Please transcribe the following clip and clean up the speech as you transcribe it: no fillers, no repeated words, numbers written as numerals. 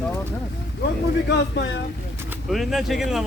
Yok mu bir kazma ya? Önünden çekilin ama.